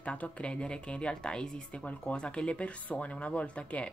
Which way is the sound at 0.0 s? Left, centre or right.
Left.